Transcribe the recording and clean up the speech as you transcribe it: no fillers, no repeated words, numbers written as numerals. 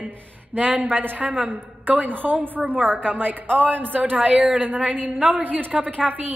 Then by the time I'm going home from work, I'm like, oh, I'm so tired. And then I need another huge cup of caffeine.